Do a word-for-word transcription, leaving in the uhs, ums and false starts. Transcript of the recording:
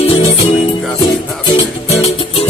Sorinka, navštívim tu.